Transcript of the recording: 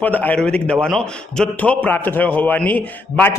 આયુર્વેદિક દવાનો જથ્થો પ્રાપ્ત થયો હોવાની બાતમી.